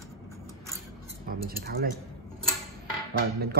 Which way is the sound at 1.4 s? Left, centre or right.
Right.